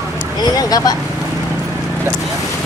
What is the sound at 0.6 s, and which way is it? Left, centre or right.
Speech, left.